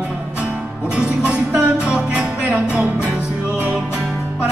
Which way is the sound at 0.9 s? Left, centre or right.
Centre.